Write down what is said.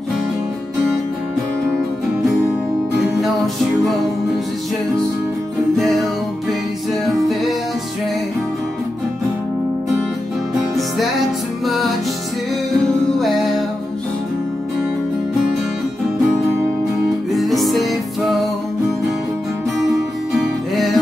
And all she wants is just a little piece of this dream. Is that too much to ask? With the same phone. And